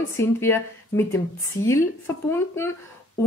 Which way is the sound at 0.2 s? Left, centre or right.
Centre.